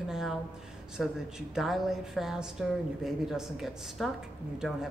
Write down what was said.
Canal so that you dilate faster and your baby doesn't get stuck and you don't have